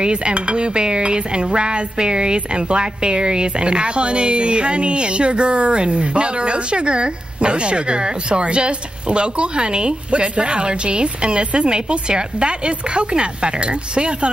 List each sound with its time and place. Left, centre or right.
0.0 s dishes: right